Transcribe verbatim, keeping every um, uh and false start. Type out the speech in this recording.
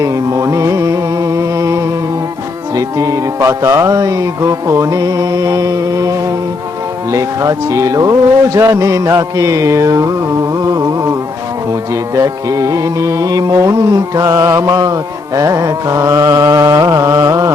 মনে স্মৃতির পাতায় গোপনে লেখা ছিল জানে না কেউ, খুঁজে দেখেনি মনটা আমার একা।